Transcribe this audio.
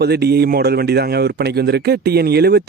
DI model வண்டி தாங்க விற்பனைக்கு வந்திருக்கு. TN.